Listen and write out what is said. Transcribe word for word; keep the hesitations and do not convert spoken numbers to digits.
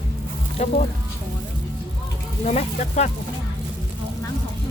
ข้าวโพด เอาไหมจักฟัก ของหนังของ